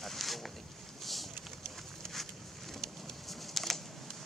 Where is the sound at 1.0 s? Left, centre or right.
Centre.